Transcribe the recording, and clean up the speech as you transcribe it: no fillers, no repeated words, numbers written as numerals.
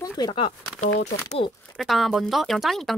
봉투에다가 넣어주었고, 일단 먼저 이런 짜임이.